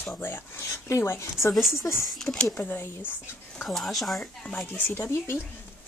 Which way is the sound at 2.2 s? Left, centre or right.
Centre.